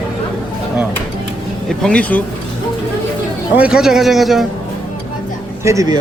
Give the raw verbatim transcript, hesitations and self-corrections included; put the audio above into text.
어. 이 펑리수. 어, 가자, 가자, 가자. Teddy bear.